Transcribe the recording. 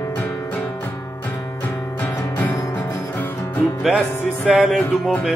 O best-seller do momento.